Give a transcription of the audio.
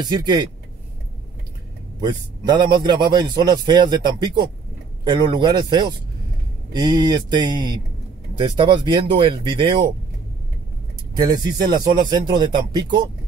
Decir que pues nada más grababa en zonas feas de Tampico, en los lugares feos. Y te estabas viendo el video que les hice en la zona centro de Tampico.